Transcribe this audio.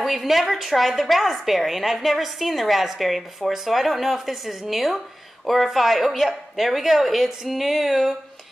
We've never tried the raspberry, and I've never seen the raspberry before, so I don't know if this is new or if I, oh, yep, there we go, it's new.